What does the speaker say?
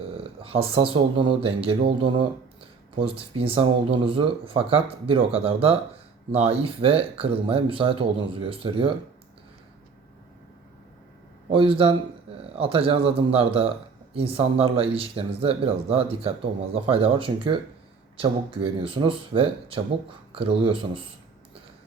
Hassas olduğunu, dengeli olduğunu, pozitif bir insan olduğunuzu fakat bir o kadar da naif ve kırılmaya müsait olduğunuzu gösteriyor. O yüzden atacağınız adımlarda, insanlarla ilişkilerinizde biraz daha dikkatli olmanızda fayda var. Çünkü çabuk güveniyorsunuz ve çabuk kırılıyorsunuz.